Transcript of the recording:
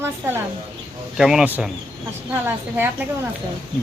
আসসালাম। কেমন আছেন? ভালো আছে ভাই, আপনি কেমন আছেন?